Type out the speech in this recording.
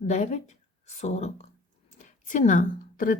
9,40. Ціна.